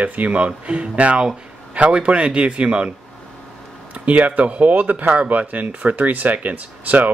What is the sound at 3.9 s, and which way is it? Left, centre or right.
Speech, right.